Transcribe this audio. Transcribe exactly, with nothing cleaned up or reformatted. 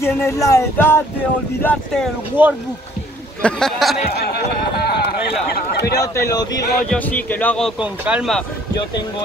Tienes la edad de olvidarte el workbook. Pero te lo digo yo sí que lo hago con calma. Yo tengo.